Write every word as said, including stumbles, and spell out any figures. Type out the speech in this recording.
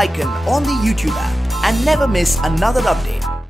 Icon on the YouTube app and never miss another update.